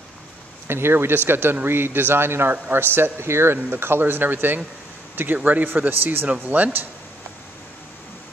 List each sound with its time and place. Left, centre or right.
0.7 s speech: right